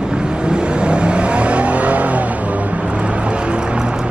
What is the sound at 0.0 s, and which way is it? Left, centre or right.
Vehicle, right.